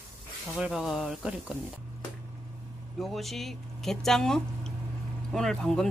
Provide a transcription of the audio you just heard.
바글바글 끓일 겁니다. 요것이 갯장어 오늘 방금.